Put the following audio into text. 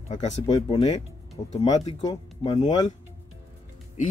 Acá se puede poner automático, manual. Y